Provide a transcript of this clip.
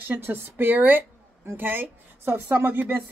To spirit, okay? So if some of you been